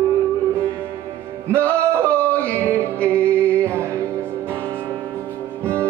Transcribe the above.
No, yeah.